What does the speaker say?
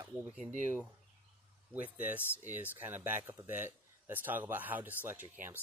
What we can do with this is kind of back up a bit. Let's talk about how to select your campsite.